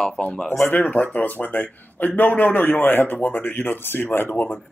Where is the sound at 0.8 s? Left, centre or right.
Left.